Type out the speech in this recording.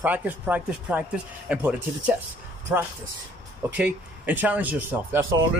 Practice, practice, practice, and put it to the test. Practice, okay? And challenge yourself. That's all.